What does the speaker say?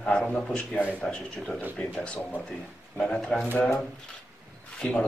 Háromnapos kiállítás és csütörtök, péntek, szombati menetrenddel. Kimarad.